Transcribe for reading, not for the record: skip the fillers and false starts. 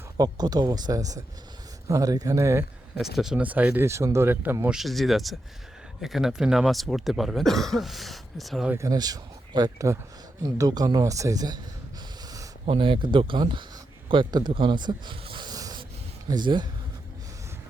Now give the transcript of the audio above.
অক্ষত অবস্থায় আছে। আর এখানে স্টেশনের সাইডে সুন্দর একটা মসজিদ আছে, এখানে আপনি নামাজ পড়তে পারবেন। এছাড়াও এখানে কয়েকটা দোকানও আছে, এই যে অনেক দোকান, কয়েকটা দোকান আছে এই যে।